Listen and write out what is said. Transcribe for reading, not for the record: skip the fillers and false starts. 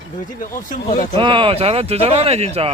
너 집에 옵션보다 더 더 잘하네, 진짜.